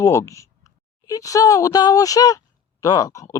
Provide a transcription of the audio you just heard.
Podłogi. I co, udało się? Tak.